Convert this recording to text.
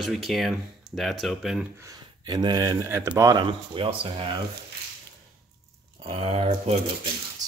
As we can, that's open. And then at the bottom, we also have our plug open.